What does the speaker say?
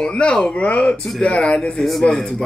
No, bro. 2000, it wasn't.